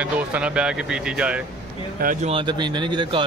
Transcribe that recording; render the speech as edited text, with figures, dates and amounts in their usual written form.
دوستاں نال بہہ کے پیتی جائے۔ ایہہ جوان تے پیندے نہیں کتے۔